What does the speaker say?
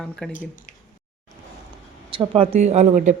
ಅಂದ್ಕೊಂಡಿದ್ದೀನಿ. ಚಪಾತಿ, ಆಲೂಗಡ್ಡೆ.